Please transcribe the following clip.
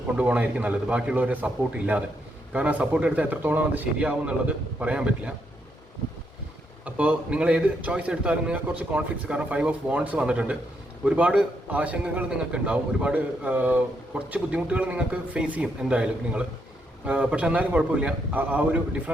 കൊണ്ടുപോകണമായിരിക്കും നല്ലത്, ബാക്കിയുള്ളവരെ സപ്പോർട്ട് ഇല്ലാതെ. കാരണം സപ്പോർട്ട് എടുത്താൽ എത്രത്തോളം അത് ശരിയാവും എന്നുള്ളത് പറയാൻ പറ്റില്ല. അപ്പോൾ നിങ്ങൾ ഏത് ചോയ്സ് എടുത്താലും നിങ്ങൾക്ക് കുറച്ച് കോൺഫ്ലിക്ട്സ്, കാരണം five of wands വന്നിട്ടുണ്ട്. ഒരുപാട് ആശങ്കകൾ നിങ്ങൾക്ക് ഉണ്ടാവും, ഒരുപാട് കുറച്ച് ബുദ്ധിമുട്ടുകൾ നിങ്ങൾക്ക് ഫേസ് ചെയ്യും എന്തായാലും നിങ്ങൾ. പക്ഷെ എന്നാലും കുഴപ്പമില്ല. ആ ഒരു ഡിഫറെൻറ്റ്.